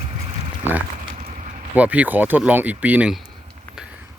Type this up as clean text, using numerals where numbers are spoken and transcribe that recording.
นะ ว่าพี่ขอทดลองอีกปีหนึ่ง